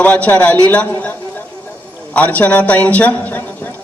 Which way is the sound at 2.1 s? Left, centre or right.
Centre.